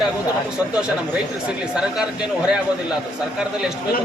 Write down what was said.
ಆಗೋದು ನಮಗೆ ಸಂತೋಷ, ನಮ್ಮ ರೈತರಿಗೆ ಸಿಗಲಿ, ಸರ್ಕಾರಕ್ಕೇನು ಹೊರೆ ಆಗೋದಿಲ್ಲ. ಅದು ಸರ್ಕಾರದಲ್ಲಿ ಎಷ್ಟು ಬೇಕು.